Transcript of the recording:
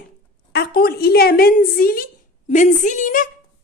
أقول إلى منزلنا.